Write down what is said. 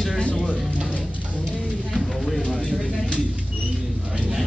Or what? Oh wait,